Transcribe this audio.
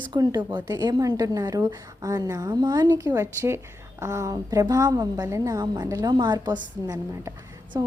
చూసుకుంటూ పోతే ఏమంటున్నారు, ఆ నామానికి వచ్చే ప్రభావం వలన మనలో మార్పు వస్తుందన్నమాట. సో